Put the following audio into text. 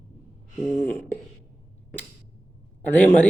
அதே மாதிரி.